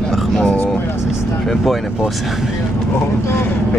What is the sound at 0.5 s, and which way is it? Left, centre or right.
Speech, left.